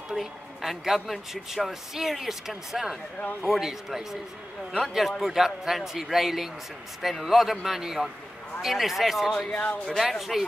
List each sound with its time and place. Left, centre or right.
0.1 s a woman's voice: centre
9.5 s speech: left
9.9 s a woman's voice: centre